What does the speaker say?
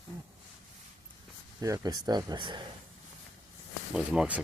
Якось так ось. Ми з Максом.